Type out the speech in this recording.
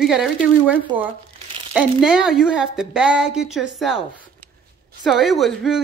We got everything we went for. And now you have to bag it yourself. So it was really